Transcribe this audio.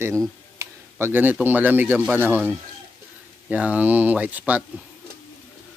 Pag ganitong malamig ang panahon, yung white spot.